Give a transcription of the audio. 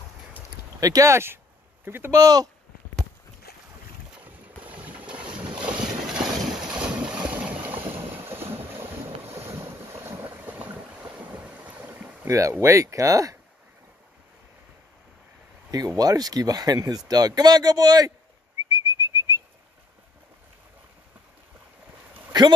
Hey, Cash, come get the ball. Look at that wake, huh? You can water ski behind this dog. Come on, go boy! Come